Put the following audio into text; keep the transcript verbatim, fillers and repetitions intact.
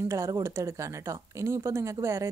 Colour കൊടുത്തെടുക്കുകയാണ് കേട്ടോ. ഇനിയിപ്പോൾ നിങ്ങൾക്ക് വേറെ